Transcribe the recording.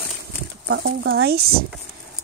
Ito pa oh guys.